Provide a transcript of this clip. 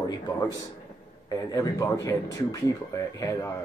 40 bunks, and every bunk had two people, had